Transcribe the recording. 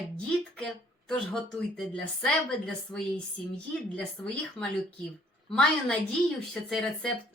Дітки, тож готуйте для себе, для своєї сім'ї, для своїх малюків. Маю надію, що цей рецепт